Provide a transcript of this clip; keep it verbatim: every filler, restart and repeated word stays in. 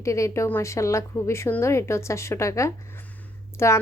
এটাও মাশাআল্লাহ খুবই সুন্দর, এটাও চারশো টাকা। তো।